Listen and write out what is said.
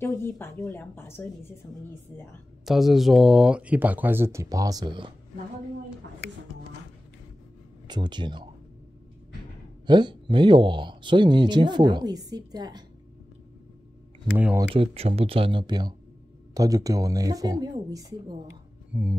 又100又200，所以你是什么意思啊？他是说100块是 deposit，然后另外100是什么啊？租金哦。哎，没有哦，所以你已经付了。 receipt 在？没有啊，就全部在那边，他就给我那一份。那边没有 receipt 哦。嗯。